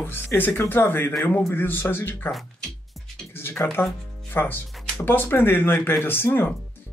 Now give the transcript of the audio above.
Esse aqui eu travei, daí eu mobilizo só esse de cá. Esse de cá tá fácil. Eu posso prender ele no iPad assim, ó.